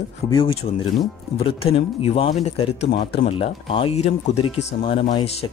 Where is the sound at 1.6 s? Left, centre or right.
Left.